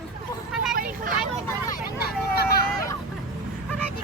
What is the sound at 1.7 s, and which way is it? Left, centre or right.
Vehicle, left.